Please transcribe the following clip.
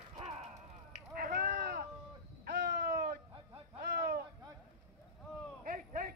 Hey, hey.